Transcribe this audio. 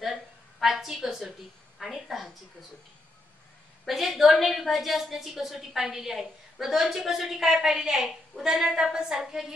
तर 5ची कसोटी आणि 10ची कसोटी. म्हणजे 2ने विभाज्य असण्याची कसोटी पाहिलेली आहे. मग 2ची कसोटी काय पाहिलेली आहे? उदाहरणार्थ आपण संख्या घेऊ.